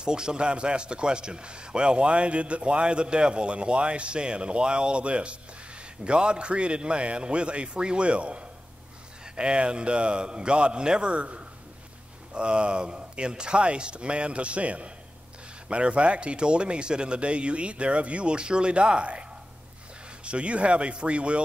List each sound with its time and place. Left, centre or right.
0.0 s speech: centre
20.2 s speech: right